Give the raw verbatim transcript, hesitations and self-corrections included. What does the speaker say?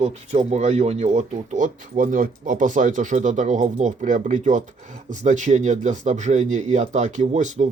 От в цьому районі, отут. От вони опасаются, що эта дорога вновь приобретет значение для снабжения и атаки войск. Ну,